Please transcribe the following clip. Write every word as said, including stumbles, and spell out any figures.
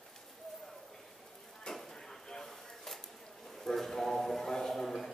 First call for class number.